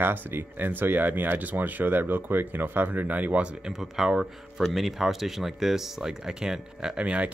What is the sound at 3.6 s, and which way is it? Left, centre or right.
Speech, centre.